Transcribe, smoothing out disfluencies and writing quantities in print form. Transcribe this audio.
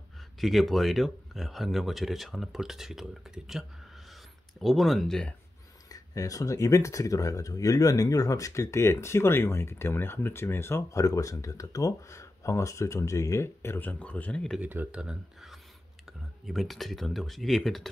기계 부하 이력, 환경과 재료에 착하는 fault tree도 이렇게 됐죠. 5번은 이제 손상 이벤트 tree도로 해가지고 연료와 냉료를 혼합시킬 때에 T관을 이용했기 때문에 합류점에서 화류가 발생되었다. 또 황화수소의 존재에 의해 erosion corrosion에 이르게 되었다는 그런 이벤트 tree도인데 이게 이벤트.